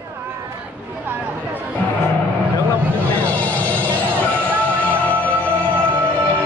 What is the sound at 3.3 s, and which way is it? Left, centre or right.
Music, centre.